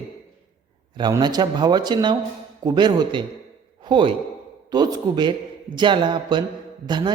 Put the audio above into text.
रावणाच्या भावाचे नाव कुबेर होते. होय, तोच कुबेर ज्याला आपण धना.